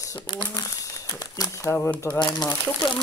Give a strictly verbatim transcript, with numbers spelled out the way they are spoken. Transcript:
Und ich habe dreimal Schokomelk.